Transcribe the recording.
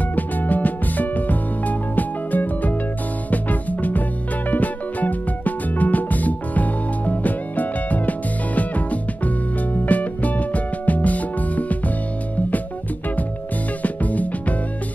(no speech)